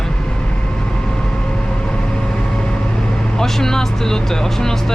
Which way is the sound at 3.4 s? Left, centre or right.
Centre.